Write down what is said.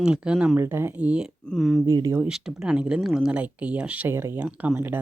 നിങ്ങൾക്ക് നമ്മളുടെ ഈ വീഡിയോ ഇഷ്ടപ്പെടുകയാണെങ്കിൽ നിങ്ങളൊന്ന് ലൈക്ക് ചെയ്യുക, ഷെയർ ചെയ്യുക, കമന്റ് ഇടുക.